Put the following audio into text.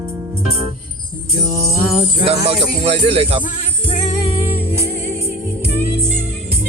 ดันเบาจากพวงมาลัยได้เลยครับ My friends.